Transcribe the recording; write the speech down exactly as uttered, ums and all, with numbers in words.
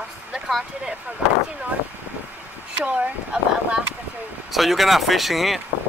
The continent from icy north shore of Alaska to. So you cannot fish in here?